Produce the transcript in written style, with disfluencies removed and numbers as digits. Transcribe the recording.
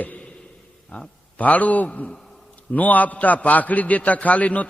ભાડું નો આપતા, પાકડી દેતા ખાલી નો.